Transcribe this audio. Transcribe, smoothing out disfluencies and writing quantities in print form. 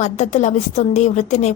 మద్దతు లభిస్తుంది. వృత్తి.